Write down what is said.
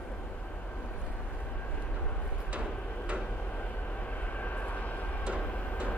(no speech)